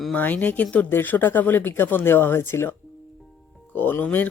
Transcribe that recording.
মাইনে কিন্তু 150 টাকা বলে বিজ্ঞাপন দেওয়া হয়েছিল। কলমের।